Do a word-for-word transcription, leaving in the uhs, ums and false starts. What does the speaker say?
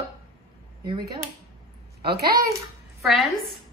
Here we go. Okay, friends.